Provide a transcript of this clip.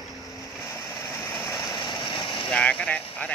Và cái đây ở đây.